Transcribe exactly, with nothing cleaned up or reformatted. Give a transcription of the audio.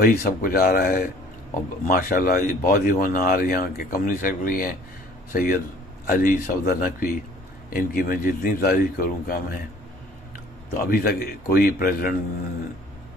वही सब कुछ आ रहा है। और माशाल्लाह ये बहुत ही होनहार यहाँ के कंपनी सेक्रेटरी हैं सैयद अली सफदर नकवी, इनकी मैं जितनी तारीफ़ करूँ कम है। तो अभी तक कोई प्रेसिडेंट।